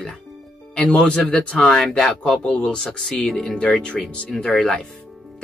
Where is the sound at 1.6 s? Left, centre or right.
Centre.